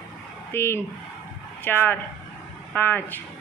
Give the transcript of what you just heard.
3, 4, 5।